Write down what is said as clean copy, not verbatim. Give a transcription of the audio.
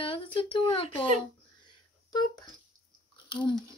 That's adorable. Boop.